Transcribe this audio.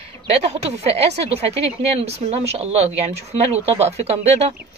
بقيت احطه في الفقاسه دفعتين اتنين، بسم الله ما شاء الله. يعني شوف ملو طبق فيه كام بيضة.